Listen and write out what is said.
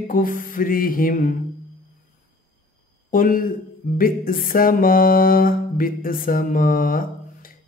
ബികുഫ്രിഹിം. ഖുൽ ബിഅ്സമാ.